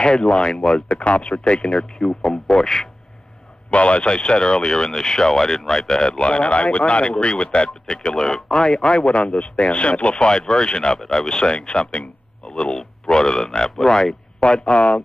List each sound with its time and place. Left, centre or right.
0.0 s a man's voice: left
3.7 s a man's voice: left
14.4 s speech: left